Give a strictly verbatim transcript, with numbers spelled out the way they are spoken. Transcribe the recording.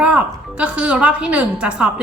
รอบ ก็คือรอบที่ หนึ่ง จะสอบ